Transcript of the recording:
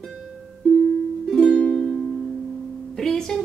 หรือฉัน